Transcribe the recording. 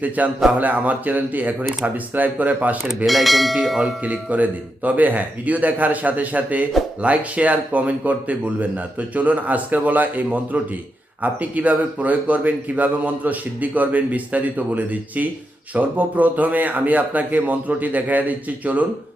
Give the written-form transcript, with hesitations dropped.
চান তাহলে আমার চ্যানেলটি এখনই সাবস্ক্রাইব করে পাশের বেল আইকনটি অল ক্লিক করে দিন। তবে হ্যাঁ, ভিডিও দেখার সাথে সাথে like, share, comment করতে ভুলবেন না। তো চলুন আজকের বলা এই মন্ত্রটি আপনি কিভাবে প্রয়োগ করবেন, কিভাবে মন্ত্র সিদ্ধি করবেন বিস্তারিত বলে দিচ্ছি। সর্বপ্রথমে আমি আপনাকে মন্ত্রটি দেখাই দিচ্ছি, চলুন।